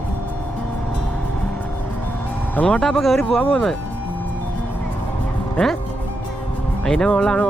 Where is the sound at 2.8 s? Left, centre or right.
Centre.